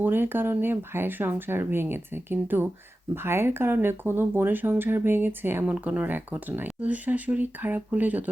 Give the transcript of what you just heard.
বোনের কারণে ভাইয়ের সংসার ভেঙেছে, কিন্তু ভাইয়ের কারণে কোনো বোনের সংসার ভেঙেছে এমন কোনো রেকর্ড নাই। শ্বশুর শাশুড়ি খারাপ হলে যত